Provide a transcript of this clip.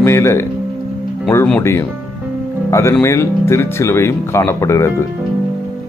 மேலே முள்முடியும் அதன் மேல் திருச்சிலுவையும் காணப்படுகிறது.